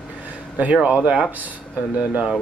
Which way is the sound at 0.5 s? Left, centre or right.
Right.